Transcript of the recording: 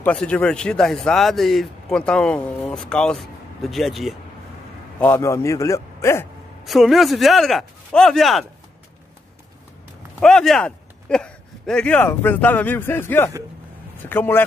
Pra se divertir, dar risada e contar uns caos do dia a dia. Ó, meu amigo ali, ó. É, sumiu esse viado, cara? Ô, viado! Ô, viado! Vem aqui, ó, vou apresentar meu amigo pra vocês aqui, ó. Esse aqui é o moleque.